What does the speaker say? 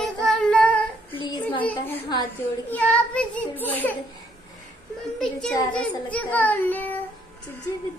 Please मांगता है हाथ जोड़ के। यहाँ पे बेचारा सा लगता है।